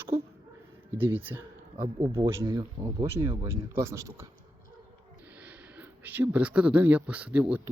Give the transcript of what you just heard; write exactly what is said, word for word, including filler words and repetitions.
І дивіться, обожнюю, обожнюю, обожнюю. Класна штука. Ще бересклет один я посадив отут.